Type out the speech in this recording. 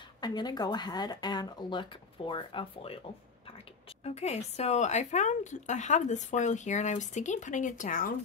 I'm gonna go ahead and look for a foil package. Okay, so I have this foil here and I was thinking putting it down,